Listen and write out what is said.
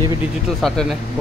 ये भी digital satin है।